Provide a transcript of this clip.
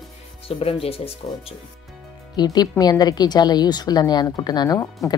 శుభ్రం చేసేసుకోవచ్చు. ఈ టిప్ మీ అందరికీ చాలా యూస్ఫుల్ అని అనుకుంటున్నాను. ఇంకా.